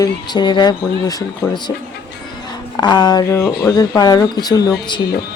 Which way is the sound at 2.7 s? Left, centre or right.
Centre.